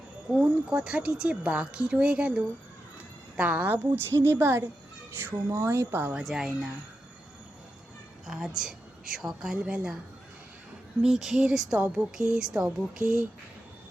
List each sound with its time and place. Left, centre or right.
0.3 s a woman's voice: centre
6.1 s speech: centre
8.3 s speech: centre
11.0 s speech: centre
13.0 s speech: left